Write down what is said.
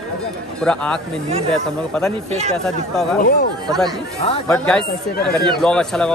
पूरा आँख में नींद है, तो हम लोग को पता नहीं फेस कैसा दिखता होगा, पता नहीं। बट गाइस अगर ये ब्लॉग अच्छा लगा।